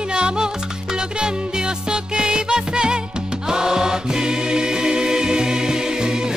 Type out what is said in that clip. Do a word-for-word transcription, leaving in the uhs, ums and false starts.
Imaginamos lo grandioso que iba a ser. Aquí.